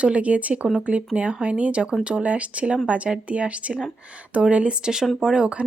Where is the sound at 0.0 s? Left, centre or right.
Right.